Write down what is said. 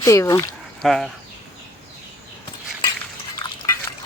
হ্যাঁ।